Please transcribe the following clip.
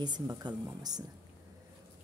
Yesin bakalım mamasını.